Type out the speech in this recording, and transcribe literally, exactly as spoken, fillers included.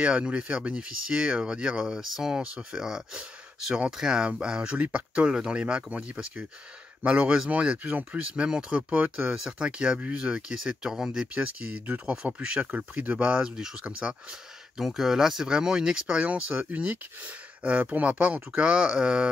À nous les faire bénéficier, on va dire, sans se faire se rentrer un, un joli pactole dans les mains, comme on dit, parce que malheureusement, il y a de plus en plus, même entre potes, certains qui abusent, qui essaient de te revendre des pièces qui sont deux, trois fois plus chères que le prix de base ou des choses comme ça. Donc là, c'est vraiment une expérience unique, pour ma part en tout cas.